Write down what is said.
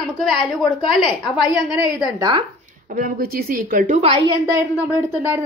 നമുക്ക് വാല്യൂ കൊടുക്കാം അല്ലേ? ആ വൈ അങ്ങനെ എഴുതണ്ട. അപ്പൊ നമുക്ക് which is equal to y എന്തായിരുന്നു നമ്മൾ എടുത്തിട്ടുണ്ടായിരുന്നത്?